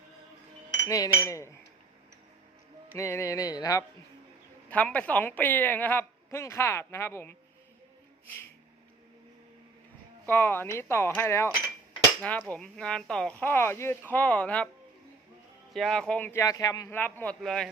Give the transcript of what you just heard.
นี่นี่นี่ นี่นี่นี่นะครับ ทำไป2 ปีเองนะครับเพิ่งขาดนะครับผม ก็อันนี้ต่อให้แล้ว นะครับผมงานต่อข้อยืดข้อนะครับ เจียคงเจียแคมรับหมดเลย